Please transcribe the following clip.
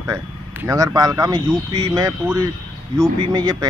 है नगर पालिका में, यूपी में, पूरी यूपी में ये।